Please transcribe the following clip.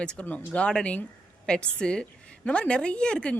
வச்சுக்கணும். Gardening, beds, இந்த மாதிரி நிறைய இருக்குங்க.